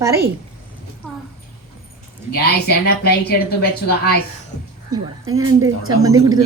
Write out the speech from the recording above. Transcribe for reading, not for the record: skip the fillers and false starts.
പറയ്. ഗായ്സ്, എണ്ണ പ്ലേറ്റ് എടുത്ത് വെച്ചു ഗായ്സ്. എങ്ങനെയുണ്ട് ചമ്മന്തി കൂട്ടി?